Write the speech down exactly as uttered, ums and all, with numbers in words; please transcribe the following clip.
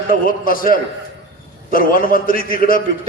होत नसेल तर वनमंत्री तिकडं बिबट्या.